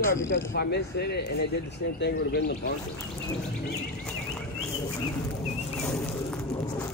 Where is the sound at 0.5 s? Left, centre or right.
Left.